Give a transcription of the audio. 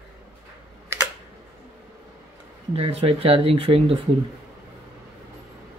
That's why charging showing the full.